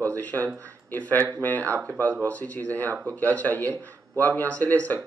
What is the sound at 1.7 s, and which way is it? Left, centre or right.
Speech, right.